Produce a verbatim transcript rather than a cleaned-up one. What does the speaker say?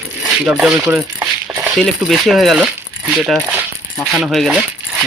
জবজবে করে তেল একটু বেশি হয়ে গেল, কিন্তু এটা মাখানো হয়ে গেলে।